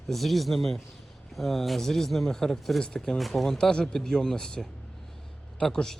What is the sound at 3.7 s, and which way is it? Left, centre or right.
Speech, centre.